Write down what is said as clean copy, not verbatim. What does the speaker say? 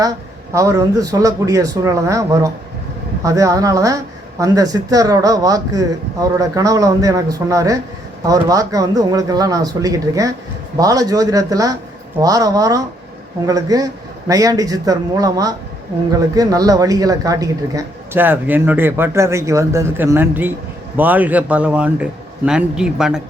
அவர் வந்து சொல்லக்கூடிய சூழ்நிலை தான் வரும். அதனால தான் அந்த சித்தரோட வாக்கு அவரோட கனவுல வந்து எனக்கு சொன்னார். அவர் வாக்கை வந்து உங்களுக்கெல்லாம் நான் சொல்லிக்கிட்டு இருக்கேன். பால ஜோதிடத்தில் வாரம் வாரம் உங்களுக்கு நையாண்டி சித்தர் மூலமாக உங்களுக்கு நல்ல வழிகளை காட்டிக்கிட்டு இருக்கேன். சார், என்னுடைய பட்டறைக்கு வந்ததுக்கு நன்றி. வாழ்க பலவாண்டு. நன்றி, வணக்கம்.